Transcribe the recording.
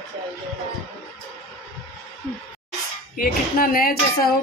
ये कितना नया जैसा हो।